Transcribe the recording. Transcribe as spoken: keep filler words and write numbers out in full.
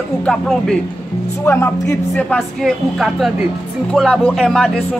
Ou ka plombe. Sou m ap trip, se paske ou ka tande. Si m kolabo M A D son.